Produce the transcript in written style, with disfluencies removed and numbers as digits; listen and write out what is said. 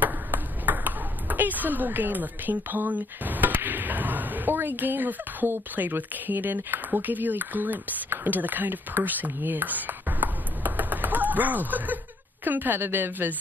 A simple game of ping pong or a game of pool played with Caden will give you a glimpse into the kind of person he is. Bro. Competitive as